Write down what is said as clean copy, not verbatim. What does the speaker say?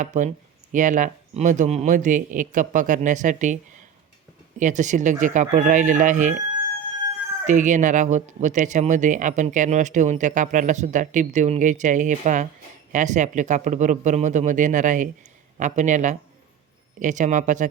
आपण याला मधोमध्ये एक कप्पा करण्यासाठी याचं शिल्लक जे कापड राहिलेलं आहे ते घेणार आहोत व त्याच्यामध्ये आपण कॅनव्हास ठेवून त्या कापडालासुद्धा टीप देऊन घ्यायची आहे. हे पहा, हे असे आपले कापड बरोबर मधोमध येणार आहे. आपण याला याच्या मापाचा.